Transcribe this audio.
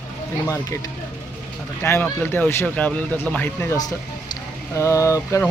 In market. आता काय आपल्याला त्या विषय काय आपल्याला त्यातलं माहीत नाही जास्त, कारण.